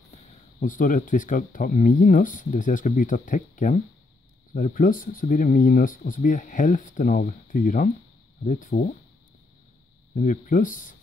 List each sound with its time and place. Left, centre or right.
0.1 s speech: left
10.1 s speech: left